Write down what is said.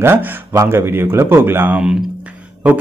வாங்க வீடியோக்குள்ள போகலாம்.